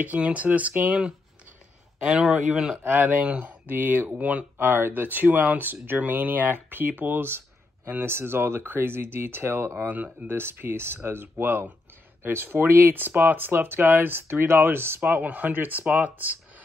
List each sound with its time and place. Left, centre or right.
0.0 s speech: right
2.0 s speech: centre
2.8 s speech: right
4.2 s speech: right
10.2 s speech: right
15.0 s speech: right